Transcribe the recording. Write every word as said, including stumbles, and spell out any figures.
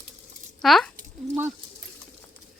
हा. मग.